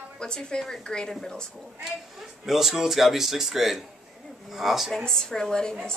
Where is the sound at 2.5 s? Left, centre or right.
Centre.